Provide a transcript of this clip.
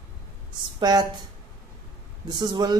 Spath. This is only.